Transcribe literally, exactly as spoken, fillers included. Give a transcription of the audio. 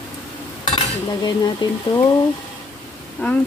Ilagay natin to ang